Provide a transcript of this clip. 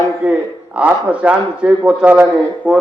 ఆయనకి ఆత్మశాంతి చేకూర్చాలని.